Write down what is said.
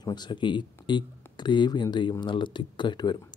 മിക്സാക്കി ഈ ഗ്രേവി എന്ത് ചെയ്യും, നല്ല തിക്കായിട്ട് വരും.